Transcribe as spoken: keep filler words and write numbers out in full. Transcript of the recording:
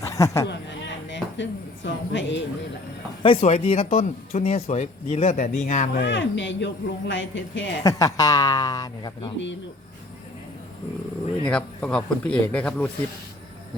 ช่วงนั้นนั่นแหละซึ่งสองพระเอกนี่แหละ เฮ้ยสวยดีนะต้น ชุดนี้สวยดีเลือดแต่ดีงามเลย แม่ยกลงไหลแท้ นี่ครับพี่น้อง ๆดีลูก เอ้ยนี่ครับต้องขอบคุณพี่เอกด้วยครับรูดซิป